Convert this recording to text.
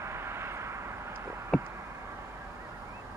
(no speech)